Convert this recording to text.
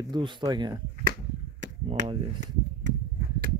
Usta ekan. Молодец.